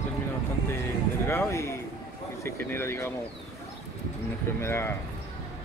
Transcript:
Termina bastante delgado y se genera, digamos, una enfermedad.